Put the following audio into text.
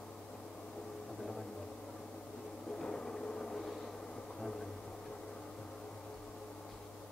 Akileraanni. Eqqaanani.